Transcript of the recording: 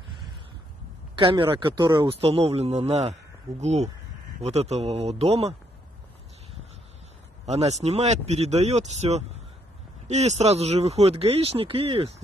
Камера, которая установлена на углу вот этого вот дома, она снимает, передает все. И сразу же выходит гаишник и